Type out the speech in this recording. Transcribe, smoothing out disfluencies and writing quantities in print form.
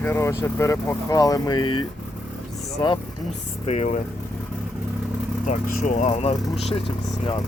Короче, перепахали ми і запустили. Так, що, а, у нас глушитель снят.